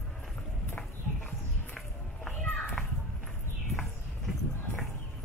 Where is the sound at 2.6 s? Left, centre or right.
Left.